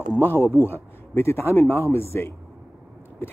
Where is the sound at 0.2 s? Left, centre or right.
Left.